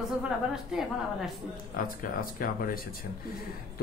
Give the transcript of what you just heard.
বছর পর আবার আসছে, এখন আবার আসছে। আজকে আবার এসেছেন।